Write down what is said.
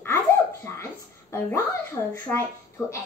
Other plants around her tried to